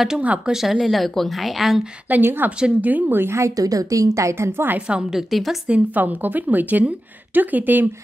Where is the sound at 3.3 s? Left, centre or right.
Right.